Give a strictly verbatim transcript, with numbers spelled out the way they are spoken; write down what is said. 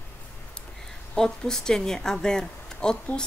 Odpustenie a ver. Odpustenie.